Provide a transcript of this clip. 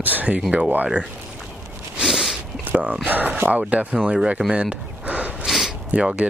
You can go wider. I would definitely recommend y'all get